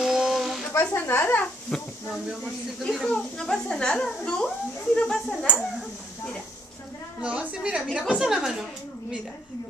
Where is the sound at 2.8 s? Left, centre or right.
Centre.